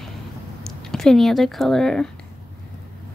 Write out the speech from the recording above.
Any other color.